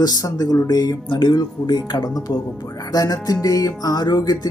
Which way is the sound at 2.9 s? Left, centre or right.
Left.